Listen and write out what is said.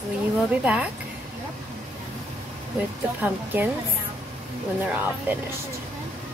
We will be back with the pumpkins when they're all finished.